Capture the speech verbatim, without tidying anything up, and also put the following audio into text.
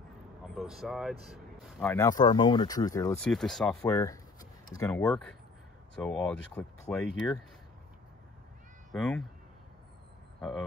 On both sides. All right, now for our moment of truth here. Let's see if this software is gonna work. So I'll just click play here. Boom. Uh-oh.